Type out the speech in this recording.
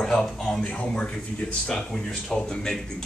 Help on the homework if you get stuck when you're told to make the